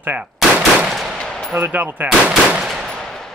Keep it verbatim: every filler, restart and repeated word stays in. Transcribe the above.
Tap. Another double tap.